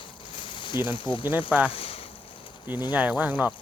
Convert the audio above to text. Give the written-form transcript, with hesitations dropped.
ปีนั้นปลูกอยู่ในป่า ปีนี้ย้ายออกมาข้างนอก